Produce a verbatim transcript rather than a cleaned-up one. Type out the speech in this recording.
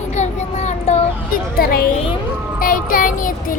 കിടക്കുന്ന കണ്ടോ? ഇത്രയും ടൈറ്റാനിയത്തിൽ.